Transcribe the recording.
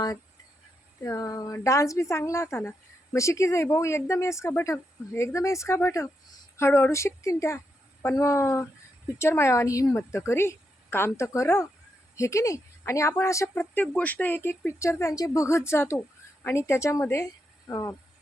Dance बी चांगला होता ना. मग शिकी जाई भाऊ, एकदम येस का बठ, एकदम येस का बठ, हळूहळू शिकतीन त्या. पण मग पिक्चर मा आणि हिम्मत तर करी, काम तर कर, हे की नाही? आणि आपण अशा प्रत्येक गोष्ट एक एक पिक्चर त्यांचे बघत जातो आणि त्याच्यामध्ये.